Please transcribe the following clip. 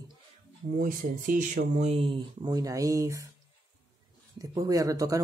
muy sencillo, muy, muy naif. Después voy a retocar.